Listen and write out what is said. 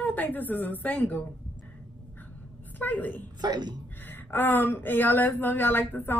Don't think this is a single. Slightly. Slightly. And y'all let us know if y'all like the song.